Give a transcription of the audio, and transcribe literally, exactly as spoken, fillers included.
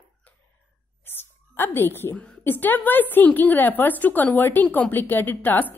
अब देखिए, step wise thinking refers to converting complicated task.